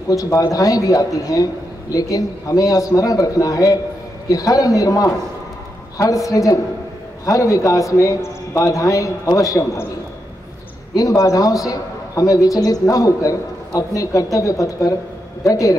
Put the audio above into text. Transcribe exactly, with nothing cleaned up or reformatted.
कुछ बाधाएं भी आती हैं, लेकिन हमें यह स्मरण रखना है कि हर निर्माण, हर सृजन, हर विकास में बाधाएं अवश्यंभावी हैं। इन बाधाओं से हमें विचलित न होकर अपने कर्तव्य पथ पर डटे।